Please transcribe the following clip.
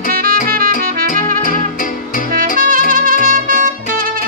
(no speech)